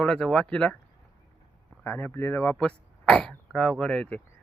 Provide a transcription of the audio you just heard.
सोडायचं वाकीला आणि आपल्याला वापस गावाकडे यायचे.